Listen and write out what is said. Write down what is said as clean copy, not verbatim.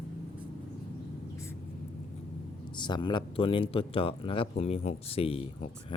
สำหรับตัวเน้นตัวเจาะนะครับผมมี 64 65